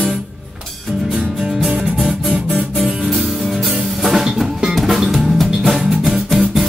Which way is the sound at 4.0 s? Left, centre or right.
Centre.